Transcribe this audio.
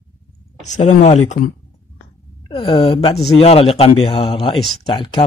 السلام عليكم. بعد الزيارة اللي قام بها الرئيس تاع الكاف.